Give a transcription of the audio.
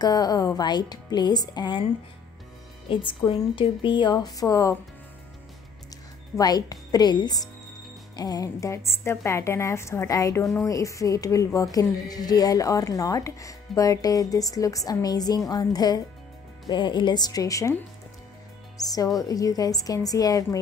A white place, and it's going to be of white prills, and that's the pattern I've thought. I don't know if it will work in real or not, but this looks amazing on the illustration. So you guys can see I've made